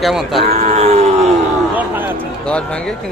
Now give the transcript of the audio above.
কেমন টার্গেট? 10 ভাঙে।